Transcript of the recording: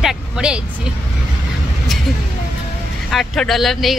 ଠାକ ବଢ଼ିଆ ହେଇଛି। $8 ନେଇ।